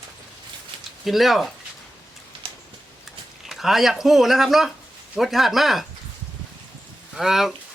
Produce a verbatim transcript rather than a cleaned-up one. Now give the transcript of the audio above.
กินแล้ว ถ้าอยากคู่นะครับเนาะรสชาติมา อ่า